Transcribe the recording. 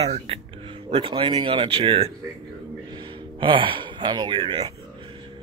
Reclining on a chair. Ah, I'm a weirdo.